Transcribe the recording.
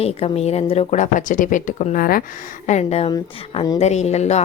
ఇక మీరందరూ కూడా పచ్చడి పెట్టుకున్నారా? అండ్ అందరి ఇళ్ళల్లో.